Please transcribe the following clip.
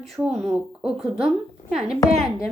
Çoğunu okudum. Yani beğendim.